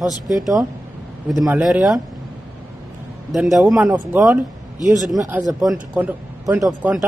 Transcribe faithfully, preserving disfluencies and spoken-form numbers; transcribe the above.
Hospital with malaria. Then the woman of God used me as a point, point of contact.